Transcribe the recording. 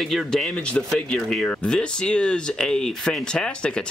Figure, damage the figure here. This is a fantastic